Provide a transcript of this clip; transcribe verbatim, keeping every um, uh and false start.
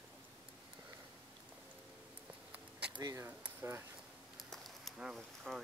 These are uh, that was probably.